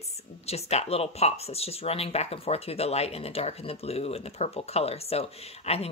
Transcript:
It's just got little pops. It's just running back and forth through the light and the dark and the blue and the purple color. So I think